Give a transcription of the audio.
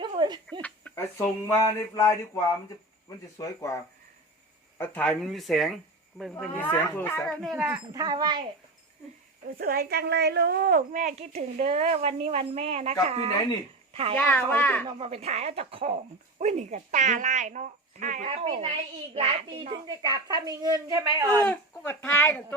ไอ้ส่งมาในไลน์ดีกว่า มันจะสวยกว่าไอ้ถ่ายมันมีแสง เบิ่งเพิ่น มีแสงโทรศัพท์ ถ่ายแบบนี้ละถ่ายไว้ สวยจังเลยลูก แม่คิดถึงเด้อวันนี้วันแม่นะคะ กลับที่ไหนนี่ ถ่ายเอาเขาที่เนาะมาไปถ่ายเอาเจ้าของอุ้ยนี่ก็ตาลายเนาะถ่ายเอา กลับไปไหนอีกหลายปีถึงจะกลับถ้ามีเงินใช่ไหมอ่อน กูก็ถ่าย